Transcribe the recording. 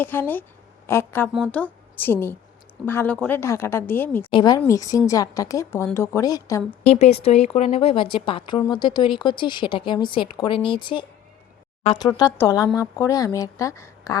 এখানে 1 কাপ মতো চিনি। ভালো করে ঢাকাটা দিয়ে এবার মিক্সিং জারটাকে বন্ধ করে একটা পেস্ট তৈরি করে নেব। এবার যে পাত্রর মধ্যে তৈরি করছি সেটাকে আমি সেট করে নিয়েছি। পাত্রটার তলা মাপ করে আমি একটা।